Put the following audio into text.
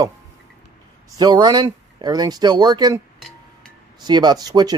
Still running, everything's still working. See about switching.